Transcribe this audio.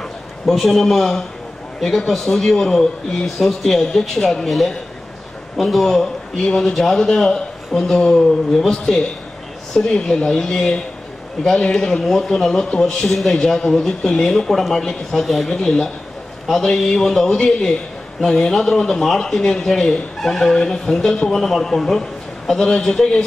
ಬಹುಶಃ ನಮ್ಮ ಯಗಪ್ಪ ಸೌದಿಯವರು ಈ ಸಂಸ್ಥೆಯ ಅಧ್ಯಕ್ಷರಾದ ಮೇಲೆ ಈ ಒಂದು ಜಾಗದ ಒಂದು ವ್ಯವಸ್ಥೆ ಸರಿ ಇರಲಿಲ್ಲ. ಇಲ್ಲಿ ಈಗಾಗಲೇ ಹೇಳಿದ್ರಲ್ಲ, 30-40 ವರ್ಷದಿಂದ ಈ ಜಾಗ ಉಳಿದಿತ್ತು, ಇಲ್ಲಿ ಏನೂ ಕೂಡ ಮಾಡಲಿಕ್ಕೆ ಸಾಧ್ಯ ಆಗಿರಲಿಲ್ಲ. ಆದರೆ ಈ ಒಂದು ಅವಧಿಯಲ್ಲಿ ನಾನು ಏನಾದರೂ ಒಂದು ಮಾಡ್ತೀನಿ ಅಂಥೇಳಿ ಒಂದು ಏನೋ ಸಂಕಲ್ಪವನ್ನು ಮಾಡಿಕೊಂಡ್ರು. ಅದರ ಜೊತೆಗೆ.